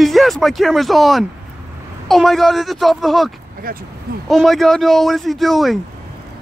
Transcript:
Yes, my camera's on. Oh my God, it's off the hook. I got you. Oh my God, no, what is he doing?